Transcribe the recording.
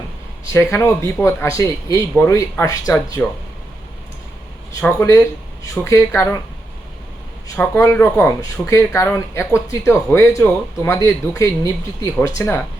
সেখানেও বিপদ আসে, এই বড়ই আশ্চর্য। সকলের সুখের কারণ, সকল রকম সুখের কারণ একত্রিত হয়েও তোমাদের দুঃখের নিবৃত্তি হচ্ছে না।